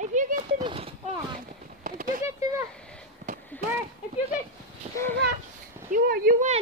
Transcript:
If you get to the rocks, you win.